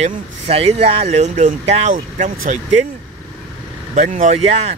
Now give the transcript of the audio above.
Xảy ra lượng đường cao trong xoài chín. Bệnh ngòi da.